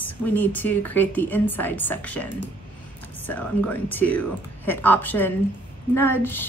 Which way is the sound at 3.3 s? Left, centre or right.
Centre.